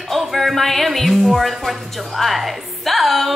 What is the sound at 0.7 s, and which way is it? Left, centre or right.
A woman's voice, centre.